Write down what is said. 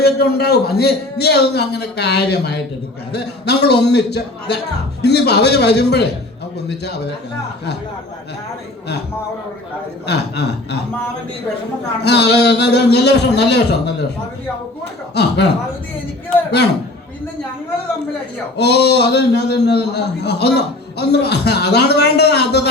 ഒക്കെ ഉണ്ടാവും. നീ അതൊന്നും അങ്ങനെ കാര്യമായിട്ട് എടുക്കാതെ നമ്മൾ ഒന്നിച്ച് ഇന്നിപ്പോ അവര് വരുമ്പോഴേ നമുക്ക് ഒന്നിച്ച് അവരെ ആ. ആ. അമ്മാവനോടൊരു കാര്യം ആ ആ ആ അമ്മാവന്റെ ഈ വിഷമം കാണുമ്പോൾ നല്ല വിഷമം, നല്ല വിഷമം, നല്ല വിഷമം. പകുതി അവക്ക് കൊടുക്കണം, ആ, വേണം. പകുതി എനിക്ക് തരണം. വേണം. പിന്നെ ഞങ്ങൾ തമ്മിൽ അടിയാവും. ഓ, അതന്നെ, അതന്നെ, അതന്നെ. ഒന്ന് ഒന്ന് അതാണ് വേണ്ടത്. അത്.